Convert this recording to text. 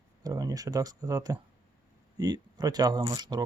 Правильніше так сказати. І протягуємо шнурок.